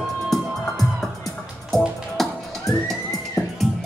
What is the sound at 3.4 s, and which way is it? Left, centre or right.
Music, left.